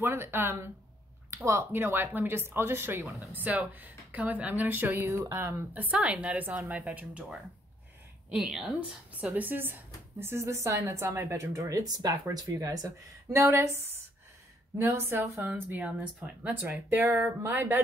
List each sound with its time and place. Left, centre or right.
0.0 s speech: right
1.7 s speech: right
8.3 s a woman's voice: centre
9.2 s a woman's voice: centre; by 13.7 s right
14.8 s speech: right
15.8 s speech: centre